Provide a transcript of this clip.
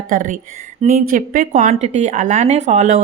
Curry. నేను చెప్పే quantity అలానే ఫాలో.